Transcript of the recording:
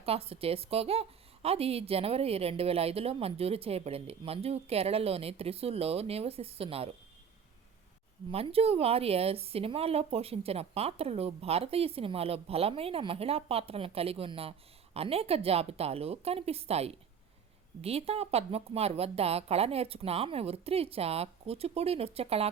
దరఖాస్తు చేసుకోగా అది జనవరి 2005లో మంజూరు చేయబడింది. మంజు కేరళలోని త్రిశూర్లో నివసిస్తున్నారు. మంజు వారియర్ సినిమాల్లో పోషించిన పాత్రలు భారతీయ సినిమాలో బలమైన మహిళా పాత్రలను కలిగి ఉన్న అనేక జాబితాలు కనిపిస్తాయి. గీతా పద్మకుమార్ వద్ద కళ నేర్చుకున్న ఆమె వృత్తిరీత్యా కూచిపూడి నృత్య.